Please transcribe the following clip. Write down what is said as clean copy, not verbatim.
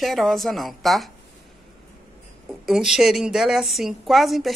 Cheirosa não, tá? O cheirinho dela é assim, quase imperceptível.